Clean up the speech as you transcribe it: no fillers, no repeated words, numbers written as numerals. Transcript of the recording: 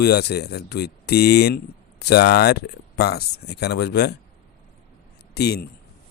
আছে, 2 3 4 5, এখানে বসবে 3।